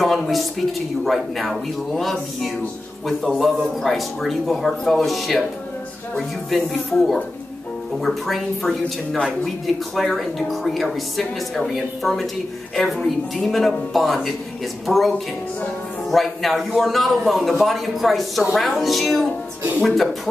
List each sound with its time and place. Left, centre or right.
0.0 s a woman's voice: centre